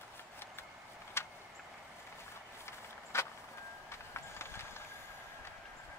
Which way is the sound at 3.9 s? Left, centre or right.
Left.